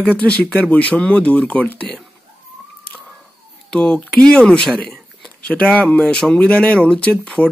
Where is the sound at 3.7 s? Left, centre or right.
Centre.